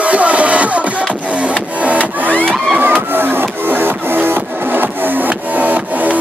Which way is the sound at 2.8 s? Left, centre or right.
Right.